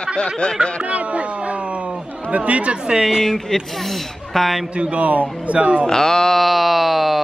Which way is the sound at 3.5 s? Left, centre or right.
Centre.